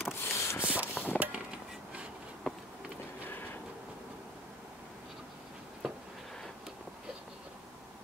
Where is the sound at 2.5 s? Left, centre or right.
Centre.